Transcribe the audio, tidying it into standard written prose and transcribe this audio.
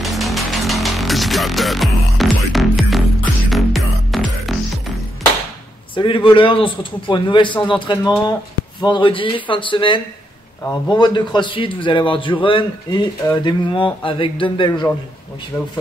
Salut les ballers, on se retrouve pour une nouvelle séance d'entraînement, vendredi, fin de semaine. Alors bon WOD de CrossFit, vous allez avoir du run et des mouvements avec dumbbell aujourd'hui. Donc il va vous